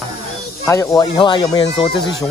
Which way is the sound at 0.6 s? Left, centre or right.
Centre.